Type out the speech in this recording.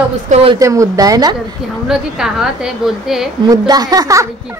उसको बोलते मुद्दा है ना? हम लोग की कहावत है, बोलते हैं। मुद्दा। तो मैं ऐसी लड़की।